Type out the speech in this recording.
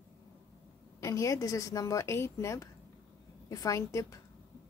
And here this is number 8 nib, a fine tip.